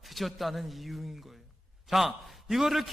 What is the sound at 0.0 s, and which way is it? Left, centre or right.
A man's voice, centre.